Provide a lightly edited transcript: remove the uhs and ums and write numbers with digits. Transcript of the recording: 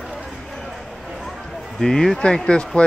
Do you think this place